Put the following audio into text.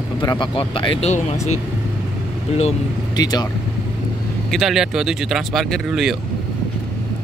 Beberapa kota itu masih belum dicor. Kita lihat 27 Transparkir dulu yuk.